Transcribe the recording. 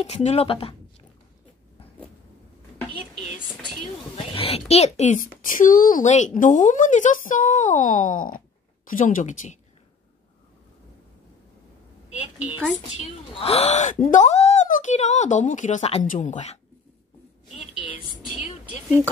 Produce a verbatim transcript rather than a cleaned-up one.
눌러봐봐. It is too late. It is too late. 너무 늦었어. 부정적이지. It is too long. 너무 길어. 너무 길어서 안 좋은 거야. It is too difficult.